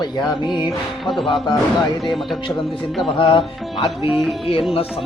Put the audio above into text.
Yami మధుభాతాయ మధుక్షరంతి సింధవః మాధ్వీయన్న.